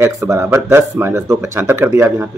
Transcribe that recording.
x बराबर 10 minus 2 पक्षांतर कर दिया। अब यहाँ पे।